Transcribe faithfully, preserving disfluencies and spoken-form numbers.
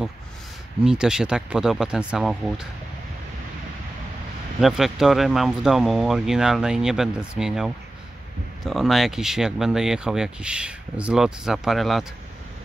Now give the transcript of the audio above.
Mi to się tak podoba ten samochód. Reflektory mam w domu oryginalne i nie będę zmieniał. To na jakiś, jak będę jechał jakiś zlot za parę lat.